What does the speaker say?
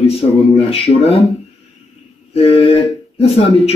Visszavonulás során. Ne számítsunk.